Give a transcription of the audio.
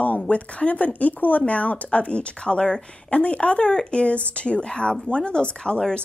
With kind of an equal amount of each color, and the other is to have one of those colors.